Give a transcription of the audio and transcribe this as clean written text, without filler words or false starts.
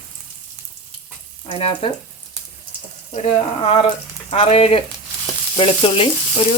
അതിനകത്ത് ഒരു 6-7 വെളുത്തുള്ളി, ഒരു